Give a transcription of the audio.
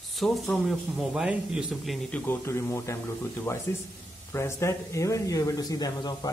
So from your mobile, you simply need to go to remote and Bluetooth devices. Press that. Here you're able to see the Amazon Fire.